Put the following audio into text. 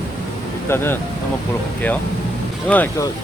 일단은 한번 보러 갈게요. 형아, 저.